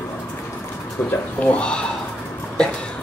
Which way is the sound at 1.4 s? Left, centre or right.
Centre.